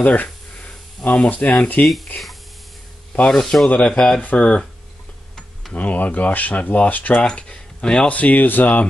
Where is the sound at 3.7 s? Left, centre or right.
Left.